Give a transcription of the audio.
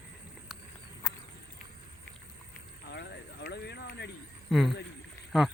അവിടെ വീണ അവനടിക്കും. ആ.